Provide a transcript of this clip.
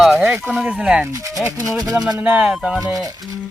হে কোনো গেছিলেন? এই কোনো গেছিলাম মানে না, তার মানে।